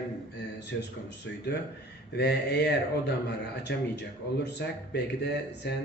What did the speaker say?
Söz konusuydu. Ve eğer o damarı açamayacak olursak belki de sen